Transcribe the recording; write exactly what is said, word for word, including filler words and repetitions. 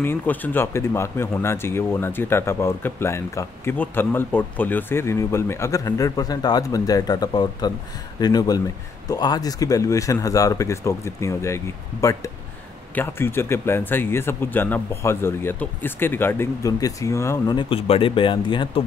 Main question जो आपके दिमाग में होना चाहिए वो होना चाहिए टाटा पावर के प्लान का, कि वो थर्मल पोर्टफोलियो से रिन्यूएबल में अगर हंड्रेड परसेंट आज बन जाए टाटा पावर थर्म रिन्यूएबल में तो आज इसकी वैल्यूएशन हज़ार रुपये के स्टॉक जितनी हो जाएगी। बट क्या फ्यूचर के प्लान्स हैं, ये सब कुछ जानना बहुत ज़रूरी है। तो इसके रिगार्डिंग जो उनके सी ई ओ हैं उन्होंने कुछ बड़े बयान दिए हैं, तो।